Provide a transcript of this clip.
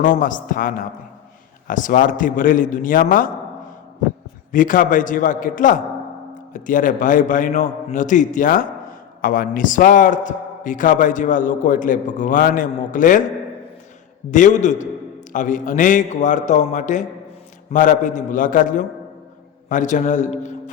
ચરણોમાં સ્થાન આપે. આ સ્વાર્થી ભરેલી દુનિયામાં ભીખાભાઈ જેવા કેટલા અત્યારે ભાઈ ભાઈનો નથી, ત્યાં આવા નિસ્વાર્થ ભીખાભાઈ જેવા લોકો એટલે ભગવાને મોકલેલ દેવદૂત. આવી અનેક વાર્તાઓ માટે મારા પેજની મુલાકાત લો. મારી ચેનલ.